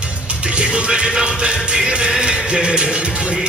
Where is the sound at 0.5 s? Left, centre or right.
Right.